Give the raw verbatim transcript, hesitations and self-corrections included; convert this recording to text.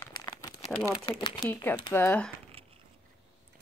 Then we'll take a peek at the